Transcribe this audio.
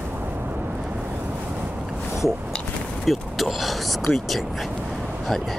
ほう、よっと、福井県。はい。